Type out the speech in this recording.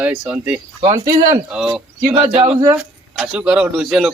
શાંતિ. શાંતિ છે ને? હો. ચી બાજુ જાવું છે? આ શું કરો ડોશીનો?